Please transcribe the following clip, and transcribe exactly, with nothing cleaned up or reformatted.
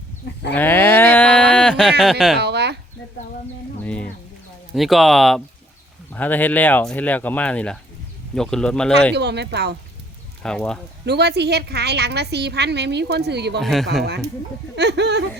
แหม แม่เปาว่าห้องน้ำแม่เปาวะ แม่เปาว่าแม่น นี่ นี่ก็หาแต่เฮ็ดแล้วเฮ็ดแล้วก็มานี่ล่ะ ยกขึ้นรถมาเลย อยู่บ่แม่เปา ครับวะ หนูว่าสิเฮ็ดขายหลังละสี่พันแม่มีคนซื้ออยู่บ่แม่เปาวะ